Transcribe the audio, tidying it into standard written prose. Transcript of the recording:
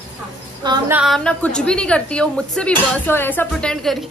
आमना कुछ भी नहीं करती है, वो मुझसे भी वर्स है और ऐसा प्रिटेंड कर रही।